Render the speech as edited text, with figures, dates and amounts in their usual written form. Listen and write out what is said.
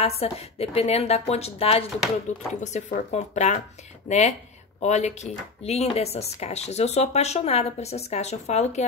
Dependendo da quantidade do produto que você for comprar, né? Olha que linda essas caixas. Eu sou apaixonada por essas caixas. Eu falo que